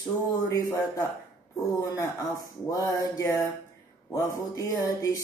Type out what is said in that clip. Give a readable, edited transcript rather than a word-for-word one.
Suri fata'tuna afwaja. Wa futihatis.